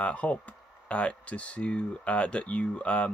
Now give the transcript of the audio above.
Hope to see that you.